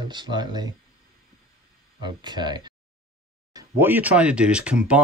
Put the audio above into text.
Slightly. Okay. What you're trying to do is combine.